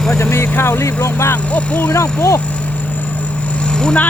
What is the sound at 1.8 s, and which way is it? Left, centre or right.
Speech, left.